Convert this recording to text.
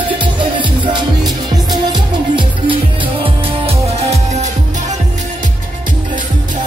Pour aider ses amis, et ça va pas.